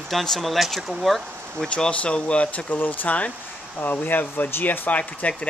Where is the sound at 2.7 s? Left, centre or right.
Left.